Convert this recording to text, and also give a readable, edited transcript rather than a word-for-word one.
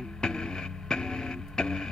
(no speech)